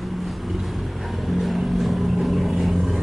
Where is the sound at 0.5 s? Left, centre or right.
Centre.